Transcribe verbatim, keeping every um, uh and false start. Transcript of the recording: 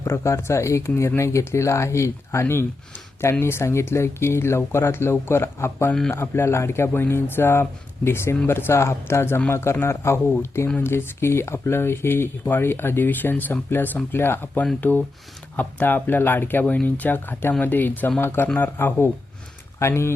प्रकारचा एक निर्णय घेतलेला आहे आणि त्यांनी सांगितलं की लवकरात लवकर आपण आपल्या लाडक्या बहिणींचा डिसेंबरचा हप्ता जमा करणार आहोत. ते म्हणजेच की आपलं हे हिवाळी अधिवेशन संपल्या संपल्या आपण तो हप्ता आपल्या लाडक्या बहिणींच्या खात्यामध्ये जमा करणार आहोत. आणि.